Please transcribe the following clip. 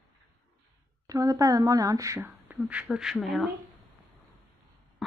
这我在摆着猫粮吃，这吃都吃没了。